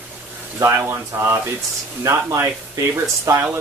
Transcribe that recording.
Dial on top. It's not my favorite style.